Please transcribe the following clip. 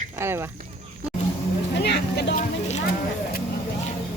อะไรวะ เนี่ยกระดองมันอยู่นั่นน่ะ